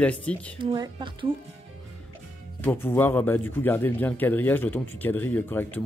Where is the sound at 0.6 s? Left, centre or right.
Centre.